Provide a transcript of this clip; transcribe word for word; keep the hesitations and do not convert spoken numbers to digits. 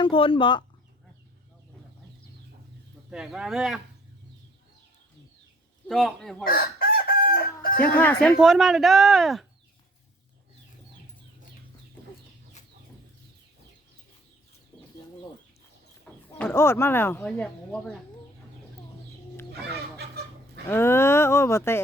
งพ้นบ่ แตกมาเนี่ย จอกนี่ห้อย เสียงผ้าเสียงพ้นมาเลยเด้อ โอดโอดมาแล้ว เออแยกหมูไปนะ เออ โอ้ยบ่เตะ